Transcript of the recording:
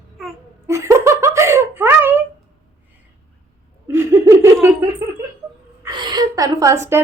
Hi. తను first.